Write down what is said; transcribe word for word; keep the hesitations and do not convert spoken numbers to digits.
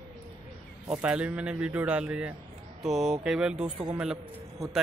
और पहले भी मैंने वीडियो डाल रही है, तो कई बार दोस्तों को मतलब होता है।